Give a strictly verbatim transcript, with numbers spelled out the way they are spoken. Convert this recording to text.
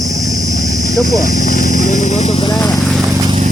చెప్పు.